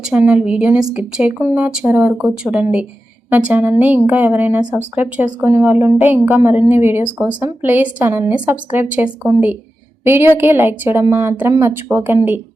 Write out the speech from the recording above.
Channel వీడియోని skip చేయకుండా చివరి వరకు చూడండి. నా ఛానల్ని ఇంకా ఎవరైనా సబ్స్క్రైబ్ చేసుకుని వాళ్ళు ఉంటే ఇంకా మరిన్ని వీడియోస్ కోసం ప్లీజ్ ఛానల్ని సబ్స్క్రైబ్ చేసుకోండి. వీడియోకి లైక్ చేయడం మాత్రం మర్చిపోకండి.